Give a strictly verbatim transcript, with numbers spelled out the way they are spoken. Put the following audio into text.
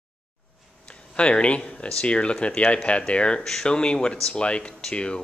Hi Ernie, I see you're looking at the iPad there. Show me what it's like to